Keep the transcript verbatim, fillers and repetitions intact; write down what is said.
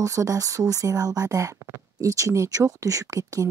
Болсо да суу себе албады. Ичине чок түшүп кеткен.